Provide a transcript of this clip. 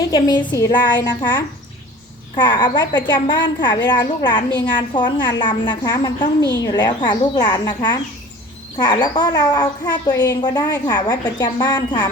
นี่จะมีสีลายนะคะ ค่ะเอาไว้ประจำบ้านค่ะ เวลาลูกหลานมีงานฟ้อนงานรำนะคะ มันต้องมีอยู่แล้วค่ะ ลูกหลานนะคะ ค่ะ แล้วก็เราเอาค่าตัวเองก็ได้ค่ะ ไว้ประจำบ้านค่ะ